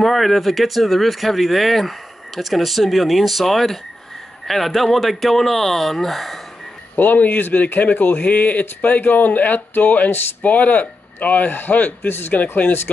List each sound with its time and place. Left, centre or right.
0.0 s speech: centre
7.0 s speech: left
12.1 s speech: left